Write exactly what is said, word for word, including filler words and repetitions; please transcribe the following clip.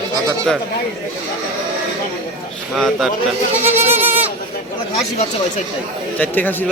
সাত আটটা, সাত আটটা। খাসি বাচ্চা ভাই, চারটাই। চারটে খাসির।